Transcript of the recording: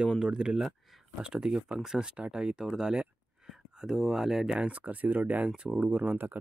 ಒಂದು ಹೊಡೆದಿರಲಿಲ್ಲ. ಅಷ್ಟೊತ್ತಿಗೆ function start ಆಗಿತ್ತು ಅವ್ರದ್ದು. ಅದು ಅಲ್ಲೇ ಡ್ಯಾನ್ಸ್ ಕರೆಸಿದ್ರು, ಡ್ಯಾನ್ಸ್ ಹುಡುಗರು ಅಂತ.